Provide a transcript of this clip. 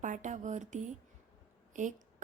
पाटावरती एक.